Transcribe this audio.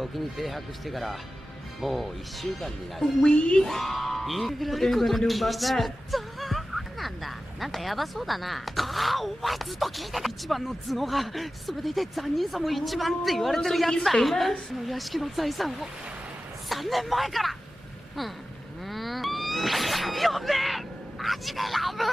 沖に停泊してからもう1週間になる。 A week? What are you gonna do about that? なんだ、なんかヤバそうだな。ああ、お前ずっと聞いてた。一番の頭脳派、それでいて残忍さも一番って言われてるやつだ。 So he's famous? この屋敷の財産を3年前から。うん。やべえ、マジでやべ。